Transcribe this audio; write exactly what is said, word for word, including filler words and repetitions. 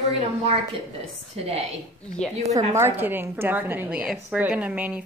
We're gonna market this today. Yeah. For You would have to have a- marketing, For marketing, definitely. If we're yes, but- gonna manufacture.